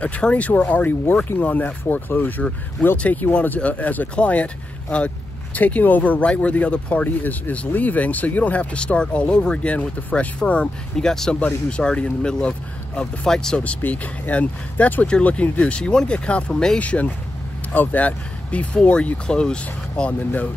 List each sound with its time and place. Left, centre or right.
0.0 s speech: left
13.3 s speech: centre
13.8 s speech: left
14.3 s speech: left
16.8 s speech: left